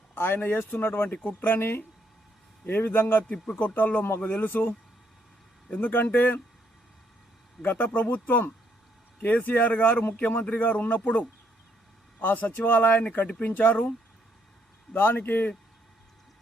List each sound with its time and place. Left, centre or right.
0.1 s a sound: left
0.3 s a man's voice: left
1.1 s speech: left
1.5 s a man's voice: left
3.2 s speech: left
7.6 s speech: left
14.9 s speech: left